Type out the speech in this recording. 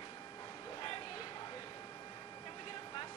Can we get a flash?